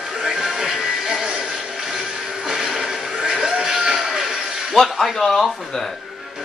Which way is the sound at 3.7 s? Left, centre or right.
Right.